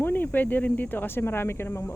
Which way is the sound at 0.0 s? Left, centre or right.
Left.